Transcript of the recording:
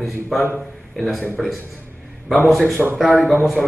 Municipal en las empresas. Vamos a exhortar y vamos a